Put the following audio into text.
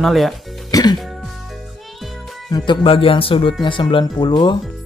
Ya. Untuk bagian sudutnya 90.